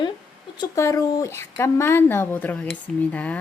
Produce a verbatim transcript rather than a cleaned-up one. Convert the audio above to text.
후춧가루 약간만 넣어보도록 하겠습니다.